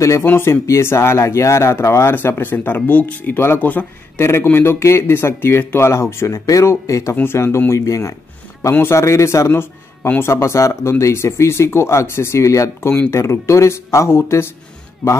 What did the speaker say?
Teléfono se empieza a laguear, a trabarse, a presentar bugs y toda la cosa, te recomiendo que desactives todas las opciones, pero está funcionando muy bien ahí. Vamos a regresarnos, vamos a pasar donde dice físico, accesibilidad con interruptores, ajustes. Vas